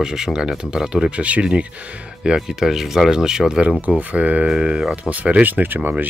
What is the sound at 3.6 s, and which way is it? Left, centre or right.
Speech, right.